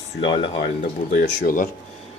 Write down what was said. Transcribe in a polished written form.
Sülale halinde burada yaşıyorlar.